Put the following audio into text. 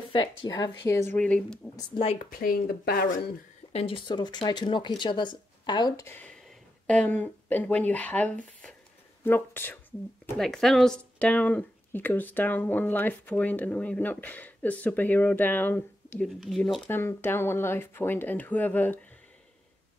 Effect you have here is really like playing the Baron, and you sort of try to knock each other out. And when you have knocked like Thanos down, he goes down one life point, and when you've knocked a superhero down, you knock them down one life point, and whoever